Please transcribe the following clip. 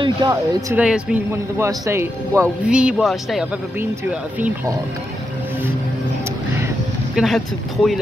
So gutted. Today has been one of the worst day, well, the worst day I've ever been to at a theme park. I'm gonna head to the toilet.